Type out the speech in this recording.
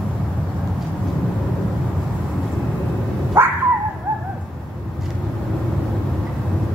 (no speech)